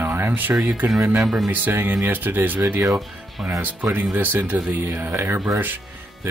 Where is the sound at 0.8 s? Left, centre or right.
Right.